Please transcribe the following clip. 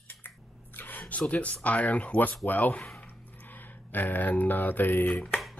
So this iron works well, and the